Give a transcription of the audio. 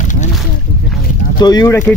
त यो एउटा।